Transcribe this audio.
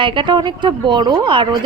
জায়গাটা অনেকটা বড় আর ওদের।